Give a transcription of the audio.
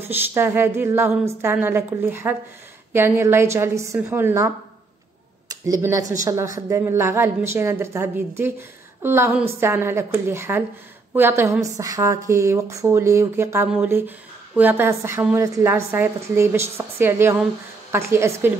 في الشتاء هذه، الله المستعان على كل حال. يعني الله يجعل يسمحوا لنا البنات ان شاء الله الخدامين، الله غالب ماشي أنا درتها بيدي، الله المستعان على كل حال. ويعطيهم الصحة كي وقفوا لي وكي قاموا لي، ويعطيها الصحة مولات العرس عيطت لي باش تسقسي عليهم، قالت لي est-ce que.